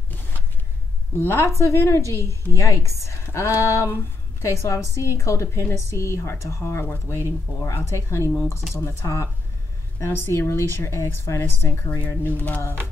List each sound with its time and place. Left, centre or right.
1.2 s a woman's voice: left